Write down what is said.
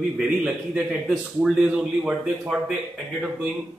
Be very lucky that at the school days only what they thought they ended up doing.